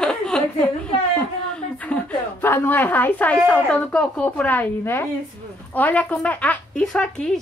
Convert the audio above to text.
Quer dizer, nunca erra, não aperta esse botão. Pra não errar e sair soltando cocô por aí, né? Isso. Olha como é... Ah, isso aqui,